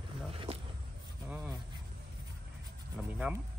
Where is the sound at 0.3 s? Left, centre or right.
Centre.